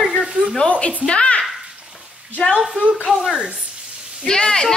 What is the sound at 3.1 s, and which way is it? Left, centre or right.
Speech, right.